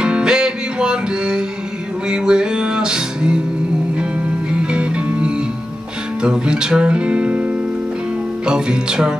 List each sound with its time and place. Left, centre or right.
0.0 s music: centre
4.5 s music: centre
6.2 s speech: centre
8.5 s music: centre